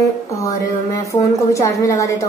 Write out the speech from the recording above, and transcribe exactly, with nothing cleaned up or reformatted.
और मैं फ़ोन को भी चार्ज में लगा देता हूँ।